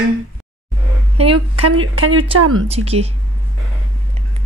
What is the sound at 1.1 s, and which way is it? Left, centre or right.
Speech, centre.